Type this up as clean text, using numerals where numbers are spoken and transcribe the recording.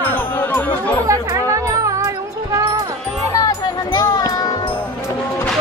용복아 잘 다녀와, 용복아. 잘 다녀와.